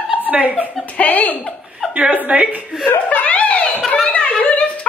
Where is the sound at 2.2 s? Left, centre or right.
Right.